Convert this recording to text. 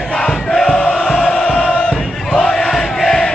Campeón. Hoy hay que